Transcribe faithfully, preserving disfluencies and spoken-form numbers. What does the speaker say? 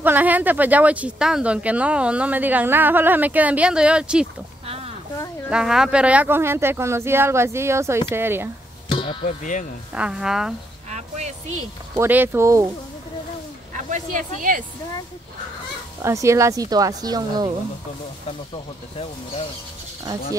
Con la gente pues ya voy chistando, aunque no, no me digan nada, solo se me queden viendo, yo chisto. Ah. Ajá, pero ya con gente desconocida, algo así, yo soy seria. Ah, pues bien. Ajá. Ah, pues sí. Por eso. Ah, pues sí, así es. Así es la situación, ¿no? Hasta los ojos de cebo, mira. Así.